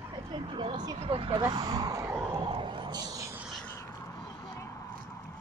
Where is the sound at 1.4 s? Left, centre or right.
Right.